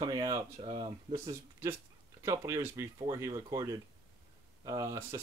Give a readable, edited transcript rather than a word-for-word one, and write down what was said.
Coming out. This is just a couple years before he recorded.